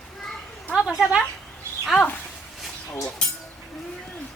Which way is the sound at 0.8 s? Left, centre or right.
Centre.